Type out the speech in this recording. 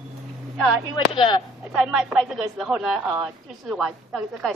啊，因为这个在卖拜这个时候呢，就是晚大概。